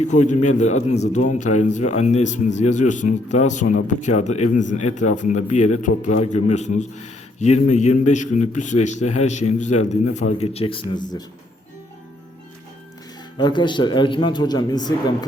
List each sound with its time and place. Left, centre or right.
0.0 s a man's voice: left
13.4 s a man's voice: centre